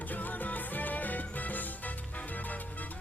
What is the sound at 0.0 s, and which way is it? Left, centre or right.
Music, left.